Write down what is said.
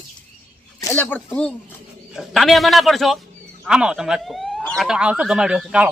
એટલે પણ તું તમે એમાં ના પડશો. આમાં આવો તમે વાત કહો. આ તમે આવો શું ગમાડ્યો છે કાળો.